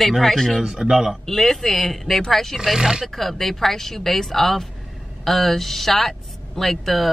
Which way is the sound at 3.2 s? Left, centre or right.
Centre.